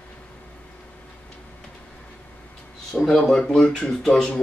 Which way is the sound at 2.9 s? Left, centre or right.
Centre.